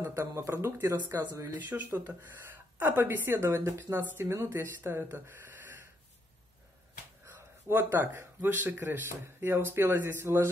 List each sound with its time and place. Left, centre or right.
0.0 s a woman's voice: right
7.2 s a woman's voice: right